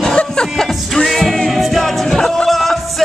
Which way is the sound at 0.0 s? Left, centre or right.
Centre.